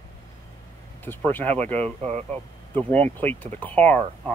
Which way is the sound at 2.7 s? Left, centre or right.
Centre.